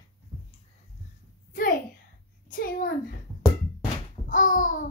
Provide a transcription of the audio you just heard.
3, 2, 1. Oh.